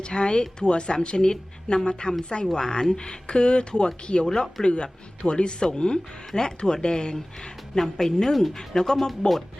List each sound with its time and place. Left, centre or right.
0.0 s speech: left
4.3 s a woman's voice: centre
4.6 s speech: left
7.8 s a woman's voice: centre